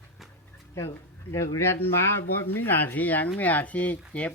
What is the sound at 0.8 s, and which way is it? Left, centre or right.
Speech, left.